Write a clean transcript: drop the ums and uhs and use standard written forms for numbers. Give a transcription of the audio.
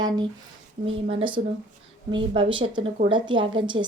మీ మనసును, మీ భవిష్యత్తును కూడా త్యాగం చేస్తారు.